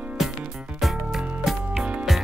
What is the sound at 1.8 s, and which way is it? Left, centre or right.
Music, centre.